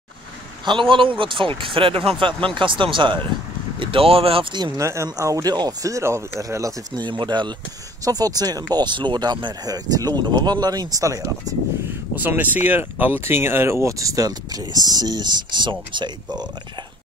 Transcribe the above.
Hallå hallå gott folk, Fredde från Fatman Customs här. Idag har vi haft inne en Audi A4 av relativt ny modell som fått sig en baslåda med hög Lånevallare installerat. Och som ni ser, allting är återställt precis som sig bör.